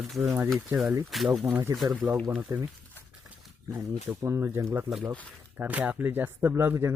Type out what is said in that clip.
आज माझी इच्छा झाली ब्लॉग बनवायची, तर ब्लॉग बनवतो मी आणि तो पण जंगलातला ब्लॉग, कारण की आपले जास्त ब्लॉग.